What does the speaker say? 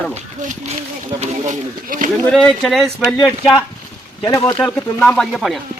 പുളിങ്കുരു ചില സ്മെല്ല് അടിച്ചാ ചില പോത്തുകൾക്ക് തിന്നാൻ വലിയ പണിയാണ്.